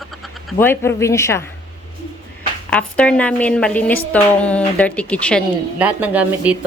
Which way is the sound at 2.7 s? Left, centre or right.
Centre.